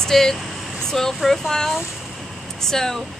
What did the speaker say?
Soil profile. So